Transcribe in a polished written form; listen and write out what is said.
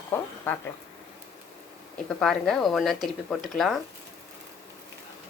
பார்க்கலாம். இப்போ பாருங்கள், ஒவ்வொன்றா திருப்பி போட்டுக்கலாம்.